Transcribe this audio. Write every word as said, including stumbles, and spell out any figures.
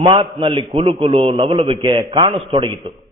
ಮಾತಿನಲ್ಲಿ ಕುಲುಕುಲು ಲವಲವಿಕೆ ಕಾಣಿಸ್ತೊಡಗಿತು.